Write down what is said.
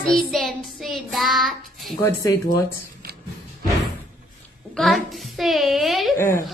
Didn't say that. God said what? God said.